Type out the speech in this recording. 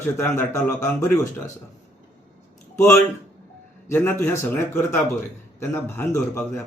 क्षेत्रांक धाडटा लोकांक, बरी गोश्ट आसा. पण जेन्ना तूं हें सगळें करता पळय तेन्ना भान दवरपाक जाय.